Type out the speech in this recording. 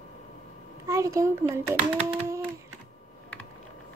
Ay, lo tengo que mantener.